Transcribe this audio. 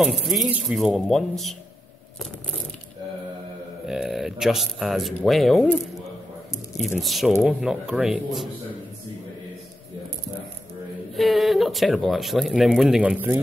On threes, reroll on ones. Just as well. Even so, not great. Not terrible actually. And then wounding on threes.